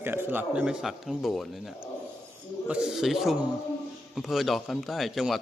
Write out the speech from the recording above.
แกะสลักด้วยไม้สักทั้งโบสถ์เลยเนี่ย วัดศรีชุม อำเภอดอกคำใต้จังหวัด